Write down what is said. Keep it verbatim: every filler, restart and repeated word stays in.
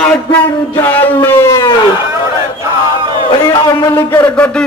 আগুন জ্বালো, এই আওয়ামী লীগের গদি।